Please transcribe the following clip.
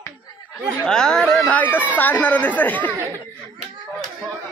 আরে ভাই তো স্টার্ট মারা দিছে।